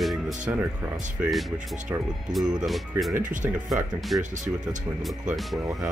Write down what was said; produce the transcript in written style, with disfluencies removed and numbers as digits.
The center crossfade, which will start with blue, that'll create an interesting effect. I'm curious to see what that's going to look like, where I'll